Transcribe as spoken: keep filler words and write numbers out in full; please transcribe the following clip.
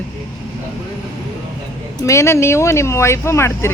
ಮೇನ ನೀವು ನಿಮ್ಮ ವೈಫು ಮಾಡ್ತೀರಿ.